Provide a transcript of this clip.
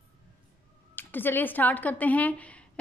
तो चलिए स्टार्ट करते हैं।